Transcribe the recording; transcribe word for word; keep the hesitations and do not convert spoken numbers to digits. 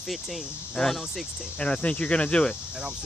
fifteen, going on sixteen. And I think you're gonna do it. And I'm.